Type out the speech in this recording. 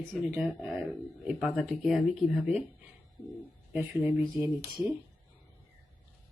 এটা এই পাতাটিকে আমি কিভাবে বেসনে ভিজিয়ে নিচ্ছি।